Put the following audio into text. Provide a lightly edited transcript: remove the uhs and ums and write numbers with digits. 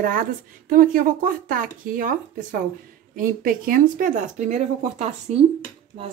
Então, aqui eu vou cortar aqui, ó, pessoal, em pequenos pedaços. Primeiro eu vou cortar assim, nas